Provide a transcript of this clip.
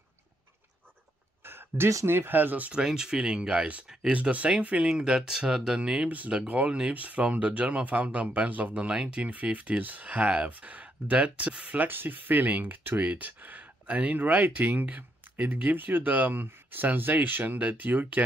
This nib has a strange feeling, guys. It's the same feeling that the nibs, the gold nibs from the German fountain pens of the 1950s have. That flexy feeling to it. And in writing, it gives you the sensation that you